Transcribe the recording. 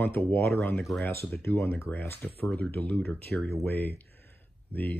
Want the water on the grass or the dew on the grass to further dilute or carry away the